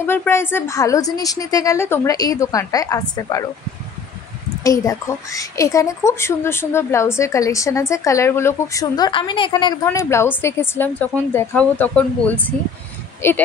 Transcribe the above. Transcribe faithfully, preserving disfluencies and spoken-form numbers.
প্রাইসে ভালো জিনিস নিতে গেলে তোমরা এই দোকানটায় আসতে পারো। এই দেখো, এখানে খুব সুন্দর সুন্দর ব্লাউজের কালেকশন আছে, কালারগুলো খুব সুন্দর। আমি না এখানে এক ধরনের ব্লাউজ দেখেছিলাম, যখন দেখাবো তখন বলছি। এটা।